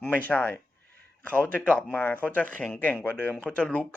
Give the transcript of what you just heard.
ไม่ใช่ เขาจะกลับมาเขาจะแข็งแกร่งกว่าเดิม เขาจะลุก